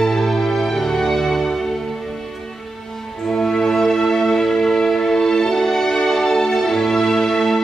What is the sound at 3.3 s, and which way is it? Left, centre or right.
Music, centre.